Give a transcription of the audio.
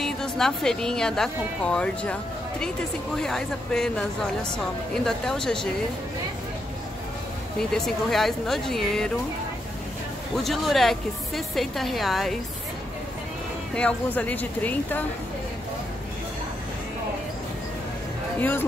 Lindos na feirinha da Concórdia, R$ 35 apenas, olha só, indo até o GG, R$ 35 no dinheiro. O de Lurex, R$ 60. Tem alguns ali de 30. E os